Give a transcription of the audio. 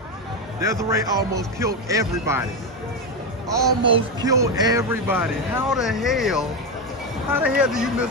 Desiree almost killed everybody. Almost killed everybody. How the hell do you miss